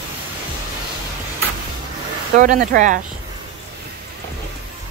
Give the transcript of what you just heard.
Throw it in the trash.